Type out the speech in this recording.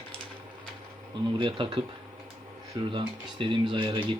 Bunu buraya takıp şuradan istediğimiz ayara.